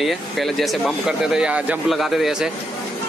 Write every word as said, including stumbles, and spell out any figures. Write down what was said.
है। पहले जैसे बम्प करते थे या जंप लगाते थे ऐसे।